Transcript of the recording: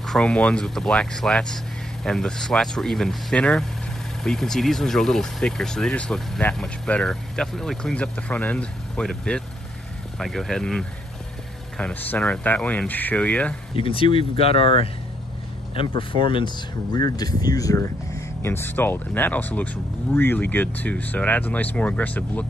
Chrome ones with the black slats, and the slats were even thinner. But you can see these ones are a little thicker, so they just look that much better. Definitely cleans up the front end quite a bit. If I go ahead and kind of center it that way and show you. You can see we've got our M Performance rear diffuser installed, and that also looks really good too. So it adds a nice, more aggressive look.